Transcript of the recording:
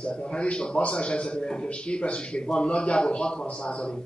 Terhelést, a baszális rendszerterheléshez képest is még van nagyjából 60%